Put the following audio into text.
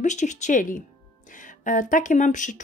Byście chcieli, takie mam przeczucie.